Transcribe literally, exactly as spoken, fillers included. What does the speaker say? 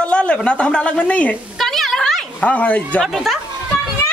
ल लेब ना त हमरा लग में नहीं है। कनिया लग है? हां हां जाओ। हटू त। कनिया।